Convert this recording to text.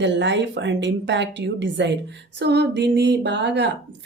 The life and impact you desire. So దీన్ని బాగా